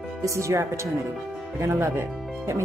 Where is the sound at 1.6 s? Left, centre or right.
Right.